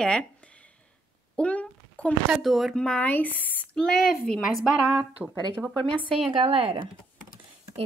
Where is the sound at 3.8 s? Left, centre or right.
Centre.